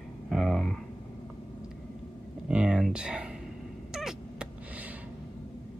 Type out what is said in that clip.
And.